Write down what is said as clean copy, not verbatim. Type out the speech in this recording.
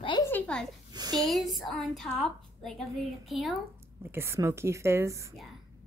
Why do you say fuzz? Fizz on top, like a volcano? Like a smoky fizz? Yeah.